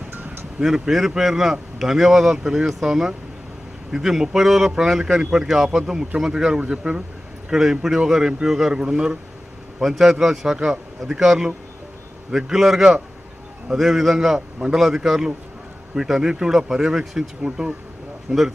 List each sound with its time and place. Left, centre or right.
0.6 s speech: centre
9.8 s speech: centre